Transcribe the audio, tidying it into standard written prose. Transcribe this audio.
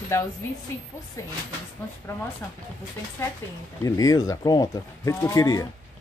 Dá os 25%, desconto de promoção, fica por 170. Beleza, pronto. Do jeito que eu queria.